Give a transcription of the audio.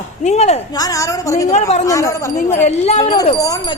നിങ്ങൾ ഞാൻ ആരോട് പറഞ്ഞു? നിങ്ങൾ പറഞ്ഞെന്ന്. നിങ്ങൾ എല്ലാവരോടും. ഫോൺ.